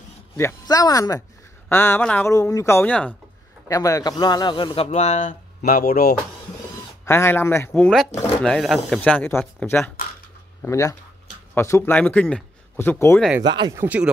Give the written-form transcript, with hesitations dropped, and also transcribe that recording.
Đẹp dã man này. À, bác nào có đủ nhu cầu nhá. Em về cặp loa là cặp loa mà bộ đồ 225 này, vuông led. Đấy, đang kiểm tra kỹ thuật, kiểm tra. Em nhá. Còn súp lai mới kinh này, còn súp cối này giã thì không chịu được.